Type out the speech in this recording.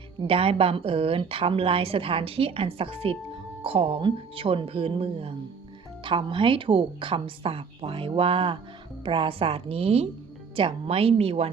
ได้บังเอิญทำลายสถานที่อันศักดิ์สิทธิ์ของชนพื้นเมือง ทำให้ถูกคำสาปไว้ว่า ปราสาทนี้จะไม่มีวัน